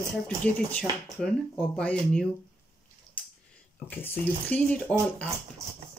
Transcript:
You have to get it sharpened or buy a new. Okay, so you clean it all up.